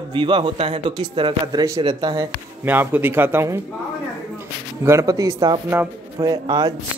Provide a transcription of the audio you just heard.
विवाह होता है तो किस तरह का दृश्य रहता है, मैं आपको दिखाता हूँ। गणपति स्थापना पर आज।